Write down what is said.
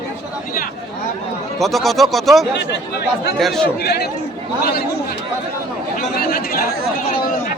কত কত কত? 150।